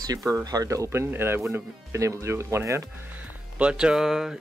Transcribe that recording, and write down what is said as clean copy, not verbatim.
Super hard to open, and I wouldn't have been able to do it with one hand. But